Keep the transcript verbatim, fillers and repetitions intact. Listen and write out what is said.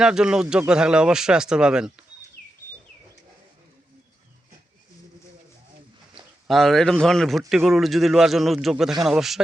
কেনার জন্য উদ্যোগ্য থাকলে অবশ্যই আসতে পারবেন। আর এরকম ধরনের ভুট্টি গরু যদি লোয়ার জন্য উদ্যোগ্য থাকেন অবশ্যই।